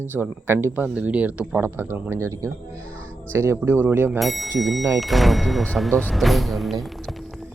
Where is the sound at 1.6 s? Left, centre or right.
Right.